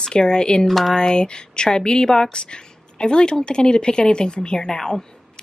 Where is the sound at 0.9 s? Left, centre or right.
Left.